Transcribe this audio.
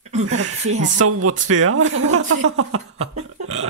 نضرب فيها. نصوت فيها.